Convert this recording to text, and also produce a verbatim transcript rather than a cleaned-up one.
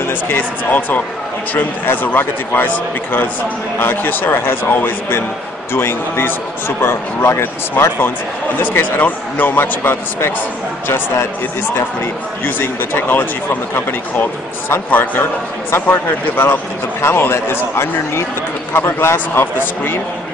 In this case, it's also trimmed as a rugged device because uh, Kyocera has always been doing these super rugged smartphones. In this case, I don't know much about the specs, just that it is definitely using the technology from the company called SunPartner. SunPartner developed the panel that is underneath the cover glass of the screen.